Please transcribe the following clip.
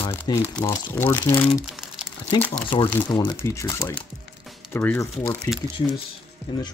I think Lost Origin. I think Lost Origin's the one that features like 3 or 4 Pikachus in the